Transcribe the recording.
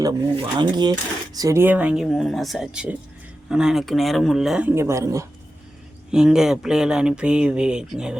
வாங்கி செடியே வாங்கி 3 மாதம் ஆச்சு. ஆனால் எனக்கு நேரம் இல்லை. இங்கே பாருங்கள், எங்கள் பிள்ளைகளை அனுப்பி.